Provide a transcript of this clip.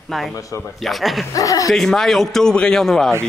Mei. Ja. Tegen mei, oktober en januari.